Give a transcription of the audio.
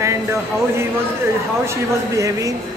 And how she was behaving.